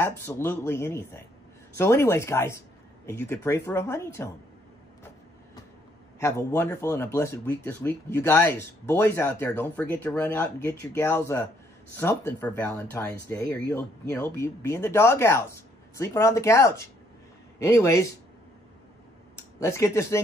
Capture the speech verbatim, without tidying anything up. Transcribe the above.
Absolutely anything. So anyways, guys, you could pray for a honey tone. Have a wonderful and a blessed week this week. You guys, boys out there, don't forget to run out and get your gals a something for Valentine's Day, or you'll, you know, be, be in the doghouse, sleeping on the couch. Anyways, let's get this thing.